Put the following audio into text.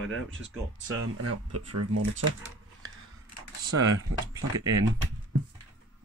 There, which has got an output for a monitor. So let's plug it in.